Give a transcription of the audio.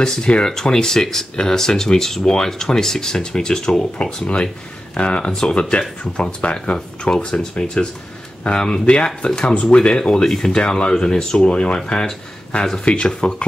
Listed here at 26 centimeters wide, 26 centimeters tall approximately, and sort of a depth from front to back of 12 centimeters. The app that comes with it, or that you can download and install on your iPad, has a feature for